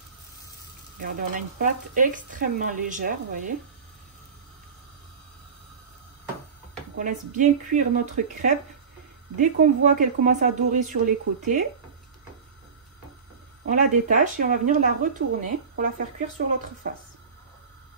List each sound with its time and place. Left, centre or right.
0.9 s speech: right
7.0 s speech: right
13.7 s speech: right